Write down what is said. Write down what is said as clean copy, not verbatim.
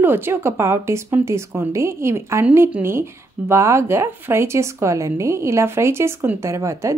వచ్చి ఒక పావు టీ స్పూన్ తీసుకోండి. ఇవి అన్నిటినీ బాగా ఫ్రై చేసుకోవాలండి. ఇలా ఫ్రై చేసుకున్న తర్వాత